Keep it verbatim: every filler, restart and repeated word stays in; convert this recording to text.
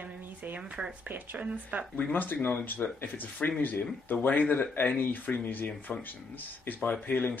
A museum for its patrons, but we must acknowledge that if it's a free museum, the way that any free museum functions is by appealing